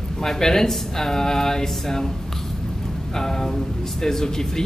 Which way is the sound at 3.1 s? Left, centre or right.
Centre.